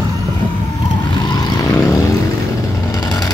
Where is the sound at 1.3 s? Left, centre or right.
Left.